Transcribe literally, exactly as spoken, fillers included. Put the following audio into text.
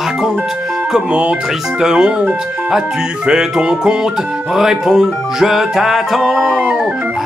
Raconte, comment triste honte, as-tu fait ton compte? Réponds, je t'attends.